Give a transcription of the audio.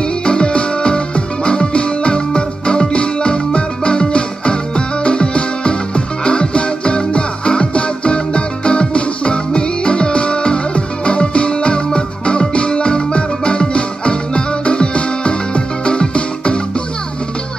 Mau dilamar banyak anaknya. Ada janda kabur suaminya. Mau dilamar banyak anaknya.